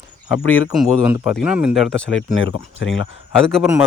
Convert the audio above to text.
அப்படி இருக்கும்போது வந்து பார்த்திங்கன்னா நம்ம இந்த இடத்த செலக்ட் பண்ணியிருக்கோம். சரிங்களா? அதுக்கப்புறம்.